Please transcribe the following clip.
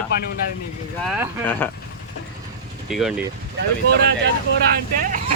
పని ఉన్నది నీకు. ఇగోండి. చదువుకోరా చదువుకోరా అంటే.